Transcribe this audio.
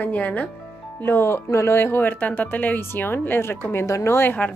Mañana no lo dejo ver tanta televisión, les recomiendo no dejar